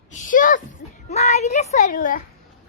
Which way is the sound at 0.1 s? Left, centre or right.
Left.